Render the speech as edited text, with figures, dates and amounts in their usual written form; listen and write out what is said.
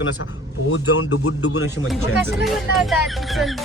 असा पोहत जाऊन डुबून डुबून अशी मच्छी आणतो. कशाला बोलला होता? चल.